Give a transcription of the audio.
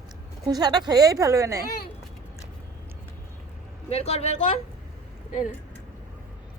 খোসাটা খেয়েই ফেলো এনে। বের কর, বের কর, এই নে।